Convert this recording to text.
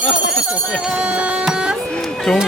좋은.